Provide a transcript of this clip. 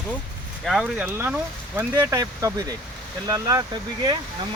ಯಾವ ರೀತಿ ಎಲ್ಲನೂ ಒಂದೇ ಟೈಪ್ ಕಬ್ಬಿದೆ. ಎಲ್ಲೆಲ್ಲ ಕಬ್ಬಿಗೆ ನಮ್ಮ.